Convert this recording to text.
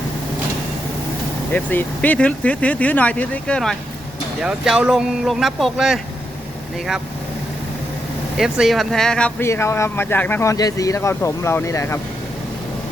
FC พี่ถือหน่อยถือสติ๊กเกอร์หน่อย เดี๋ยวจะเอาลงหน้าปกเลย นี่ครับ FC พันธุ์แท้ครับพี่เขาครับมาจากนครชัยศรีนครปฐมเรานี่แหละครับ